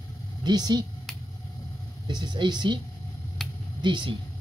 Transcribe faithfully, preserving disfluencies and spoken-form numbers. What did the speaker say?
D C, this is A C, D C.